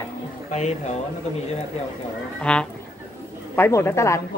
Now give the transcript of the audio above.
ไปแถวนั่นก็มีใช่ไหมแถว ฮะ ไปหมดนะตลาด